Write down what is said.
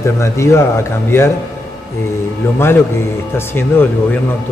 Alternativa a cambiar lo malo que está haciendo el gobierno actual.